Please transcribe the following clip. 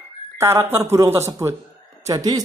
karakter burung tersebut. Jadi